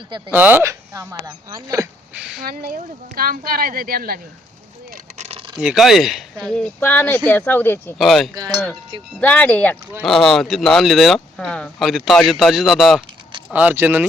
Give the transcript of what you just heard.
हा. कामाला काम करायचं त्यांना मी. हे काय आहे? हे पान आहे त्या सौद्याची. होय. झाड आहे एक. हा, तिथनं आणले ते ना. हा. अगदी ताजे ताजेच आता अर्चनानी.